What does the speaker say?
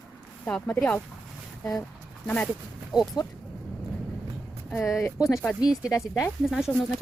Так, матеріал намету Оксфорд. Позначка 210D, не знаю, що воно означає.